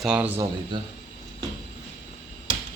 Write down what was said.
Arızalıydı.